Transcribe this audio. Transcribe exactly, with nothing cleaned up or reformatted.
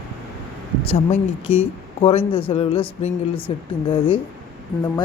சம்மங்கிக்கு குறைந்த செலவில் ஸ்ப்ரிங்கிள் செட்டுங்க அது. இந்த மாதிரி.